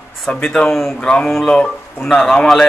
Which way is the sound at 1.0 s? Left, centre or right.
Centre.